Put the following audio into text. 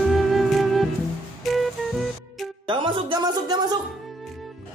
Jangan masuk, jangan masuk, jangan masuk.